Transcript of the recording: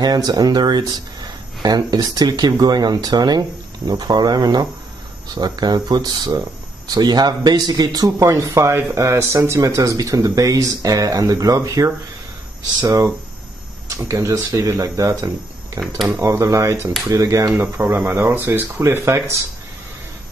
Hands under it and it still keep going on turning, no problem, you know. So I can put, so you have basically 2.5 centimeters between the base and the globe here. So you can just leave it like that and you can turn off the light and put it again, no problem at all. So it's cool effects.